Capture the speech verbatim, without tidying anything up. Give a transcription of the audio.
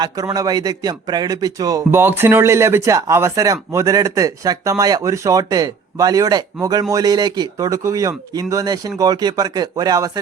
ആക്രമണ വൈദഗ്ധ്യം പ്രകടിപ്പിച്ചു. ബോക്സിനുള്ളിൽ ലഭിച്ച അവസരം മുതലെടുത്ത് ശക്തമായ ഒരു ഷോട്ട് വലയുടെ മുകൾ മൂലയിലേക്ക് തൊടുക്കുകയും ഇന്തോനേഷ്യൻ ഗോൾ കീപ്പർക്ക് ഒരു അവസരം.